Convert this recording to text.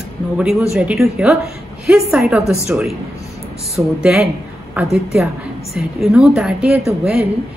Nobody was ready to hear his side of the story. So then Aditya said, you know, that day at the well,